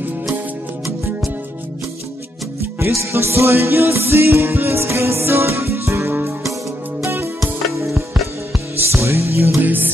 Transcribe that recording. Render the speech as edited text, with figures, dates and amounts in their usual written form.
Estos sueños simples que soy yo, sueño de.